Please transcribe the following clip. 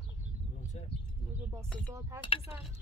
چه؟ بگو با سزاد حرف بزن.